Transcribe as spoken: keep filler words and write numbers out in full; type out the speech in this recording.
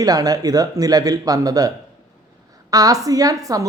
ാണ് ഇത് നിലവിൽ വന്നത്. ആസിയാൻ സമൂഹ.